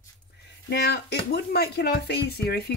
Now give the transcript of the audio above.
Now, it would make your life easier if you